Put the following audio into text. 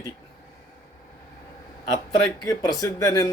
അത്രയ്ക്ക് പ്രസിദ്ധനെന്ന്.